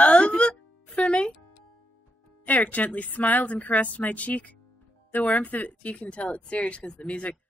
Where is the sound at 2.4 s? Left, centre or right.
Left.